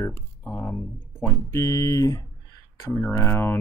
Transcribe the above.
Point B coming around.